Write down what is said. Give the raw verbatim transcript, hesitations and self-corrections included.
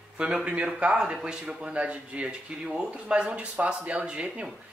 Foi meu primeiro carro, depois tive a oportunidade de adquirir outros, mas não desfaço dela de jeito nenhum.